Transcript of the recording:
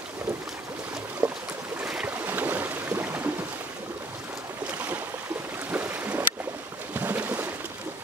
(no speech)